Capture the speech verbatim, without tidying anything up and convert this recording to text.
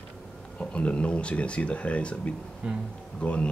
On the nose, you can see the hair is a bit Mm. gone.